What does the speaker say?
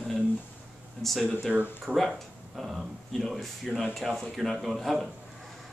And say that they're correct. You know, if you're not Catholic, you're not going to heaven.